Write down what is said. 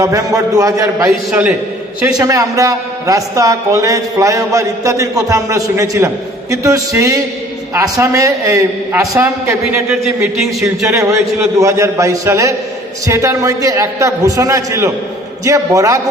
November 2022 সালে, সেই সময় আমরা রাস্তা, কলেজ, ফ্লাইওভার ইত্যাদির কথা আমরা শুনেছিলাম। কিন্তু সেই আসাম ক্যাবিনেটের যে মিটিং শিলচরে হয়েছিল 2022 সালে, সেটার মধ্যে একটা ঘোষণা ছিল যে বরাক।